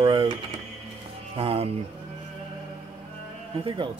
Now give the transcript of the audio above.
Out. I think that looks